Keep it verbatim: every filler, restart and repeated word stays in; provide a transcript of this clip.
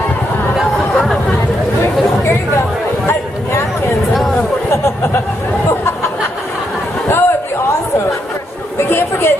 Here you go. I, napkins. I don't know. Oh, it'd be awesome. We can't forget.